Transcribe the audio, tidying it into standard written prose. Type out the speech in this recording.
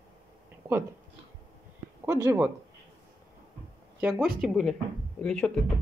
Кот. Кот-живот. У тебя гости были? Или что ты?